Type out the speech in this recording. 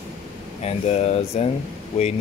And then we